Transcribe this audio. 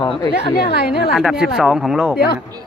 ของเอเชีย เนี่ยอะไรเนี่ยอะไร อันดับ เนี่ยอะไร 12 ของโลก เดี๋ยว นะฮะ